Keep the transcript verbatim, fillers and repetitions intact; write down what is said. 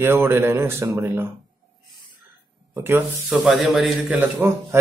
ஏவோடைய லைனும் எக்ஸ்டெண்ட் பண்ணிடலாம். ஓகேவா? ஸோ இப்போ அதே மாதிரி இதுக்கு எல்லாத்துக்கும்.